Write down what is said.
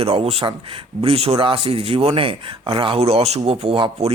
অবসান। বৃষ রাশির জীবনে রাহুর অশুভ প্রভাব।